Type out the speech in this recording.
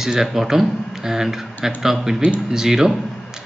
This is at bottom, and at top will be 0.